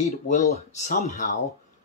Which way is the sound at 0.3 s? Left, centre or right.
Left.